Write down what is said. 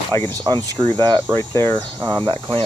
I can just unscrew that right there, that clamp.